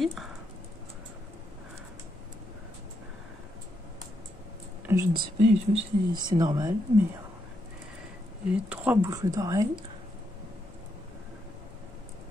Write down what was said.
Je ne sais pas du tout si c'est normal, mais j'ai trois boucles d'oreilles.